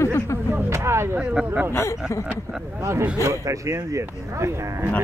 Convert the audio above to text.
Taşıyan ziyade.